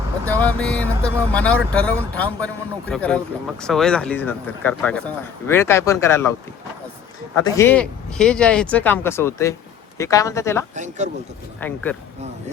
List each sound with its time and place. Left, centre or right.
0.3 s speech: centre
7.3 s speech: centre
10.8 s speech: right
11.6 s speech: centre